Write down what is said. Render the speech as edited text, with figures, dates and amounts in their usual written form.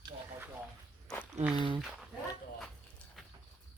อืม